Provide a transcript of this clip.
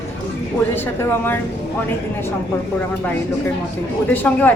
ওদের সাথেও আমার অনেক দিনের সম্পর্ক, ওরা আমার বাড়ির লোকের মতোই। ওদের সঙ্গেও।